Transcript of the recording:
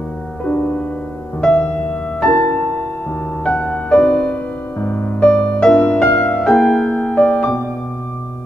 (no speech)